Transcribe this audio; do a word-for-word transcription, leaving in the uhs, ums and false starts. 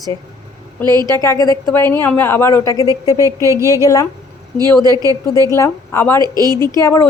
বলে এইটাকে আগে দেখতে পাইনি, আমি আবার ওটাকে দেখতে পেয়ে একটু এগিয়ে গেলাম, গিয়ে ওদেরকে একটু দেখলাম। আবার এই দিকে আবার।